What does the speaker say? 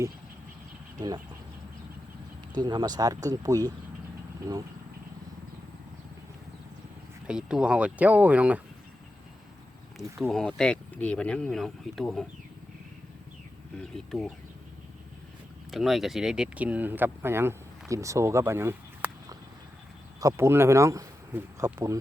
นี่แหละ กึ่งธรรมชาติกึ่งปุ๋ย พี่น้อง ผักอีตู่เฮาก็แจ๋วพี่น้องนะ อีตู่เฮาแตกดีปานหยังพี่น้อง อีตู่เฮา อีตู่ จักหน่อยก็สิได้เด็ดกินกับอันหยัง กินโซกับอันหยัง ข้าวปุ้นแล้วพี่น้อง ข้าวปุ้น